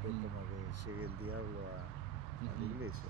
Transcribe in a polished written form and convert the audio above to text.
Es como que llegue el diablo a la iglesia.